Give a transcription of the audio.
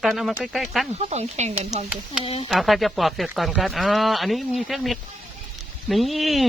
กันเอามาใกล้ๆกัน เขาต้องแข่งกันความจะ เอาใครจะปอกเสร็จก่อนกันอันนี้มีเทคนิค นี่